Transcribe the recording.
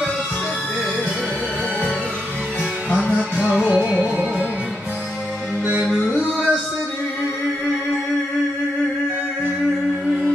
らせてあなたを眠らせる。